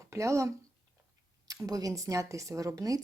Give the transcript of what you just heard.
Купляла, бо він знятий з виробництва.